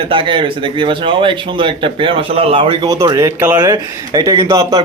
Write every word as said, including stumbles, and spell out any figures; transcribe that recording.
তাকায় রয়েছে, দেখতে পাচ্ছেন অনেক সুন্দর একটা পেয়ার মাশাআল্লাহ, লাহোরি কবুতর রেড কালারের। এটা কিন্তু আপনার।